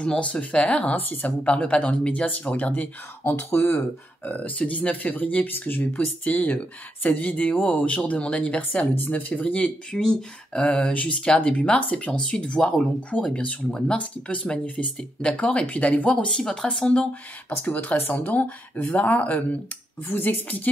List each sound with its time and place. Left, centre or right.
0.0 s speech: left
0.9 s speech: left
1.4 s speech: left
3.3 s speech: left
4.2 s speech: left
8.9 s speech: left; by 12.8 s centre
13.4 s speech: left
13.7 s speech: centre
16.3 s speech: centre
17.6 s speech: left
20.1 s speech: left